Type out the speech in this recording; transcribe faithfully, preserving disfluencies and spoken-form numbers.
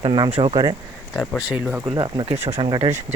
তার নাম সহকারে। তারপর সেই লোহাগুলো আপনাকে শ্মশানঘাটের।